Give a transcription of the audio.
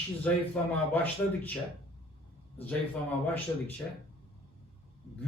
Zayıflamaya başladıkça.